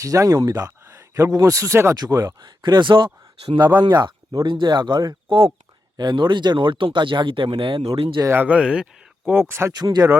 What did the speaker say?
지장이 옵니다. 결국은 수세가 죽어요. 그래서 순나방약, 노린재약을 꼭, 노린재는 월동까지 하기 때문에 노린재약을 꼭 살충제를